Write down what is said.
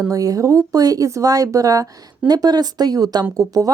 Групи із Вайбера, не перестаю там купувати.